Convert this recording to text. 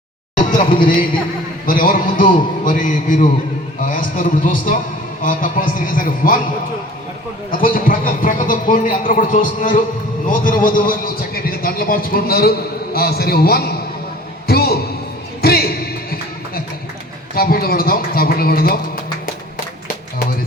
చెప్తారు, అప్పుడు మీరు వేయండి. మరి ఎవరు ముందు మరి మీరు వేస్తారు, ఇప్పుడు చూస్తాం. తప్పనిసరిగా సరే, వన్. కొంచెం ప్రక్క ప్రక్క తప్పుకోండి, అందరూ కూడా చూస్తున్నారు. నూతన వధువులు చక్కటిగా దండలు మార్చుకుంటున్నారు. సరే, 1 2 3. చప్పట్లు కొడదాం, చప్పట్లు కొడదాం. మరి.